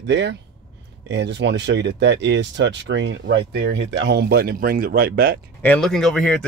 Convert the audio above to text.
There. And just want to show you that that is touchscreen right there. Hit that home button and brings it right back. And looking over here at the